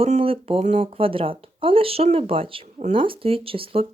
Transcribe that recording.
Формули повного квадрату. Але що ми бачимо? У нас стоїть число.